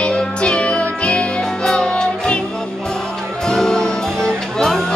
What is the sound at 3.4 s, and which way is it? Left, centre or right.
Music, centre.